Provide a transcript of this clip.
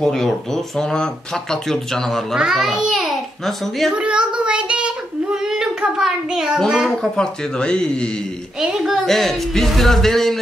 Koruyordu. Sonra patlatıyordu canavarları falan. Hayır. Nasıl diye? Vuruyordu ve de burnunu kapartıyordu. Burnunu mu kapartıyordu? Ay. Eli gözlerini. Evet, biz biraz deneyimli.